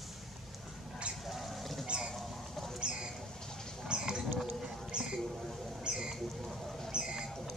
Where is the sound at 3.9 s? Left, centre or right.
Centre.